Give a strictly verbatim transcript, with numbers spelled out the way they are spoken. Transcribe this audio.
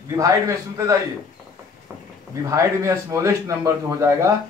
Divide में सुनते जाइए, डिवाइड में स्मॉलेस्ट नंबर जो हो जाएगा।